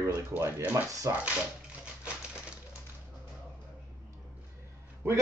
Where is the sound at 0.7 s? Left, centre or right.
Right.